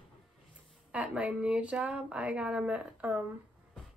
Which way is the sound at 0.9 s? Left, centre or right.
Right.